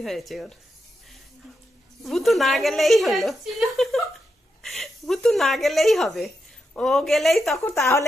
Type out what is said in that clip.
হয়েছে ওর। ভুতু না গেলেই হলো, ভুতু না গেলেই হবে, ও গেলেই তখন তাহলে।